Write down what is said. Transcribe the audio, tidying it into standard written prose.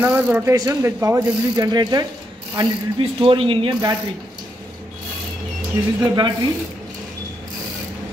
Hour rotation, that power will be generated and it will be storing in a battery. This is the battery.